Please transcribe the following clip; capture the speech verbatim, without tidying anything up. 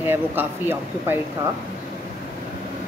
है वो काफ़ी ऑक्यूपाइड था।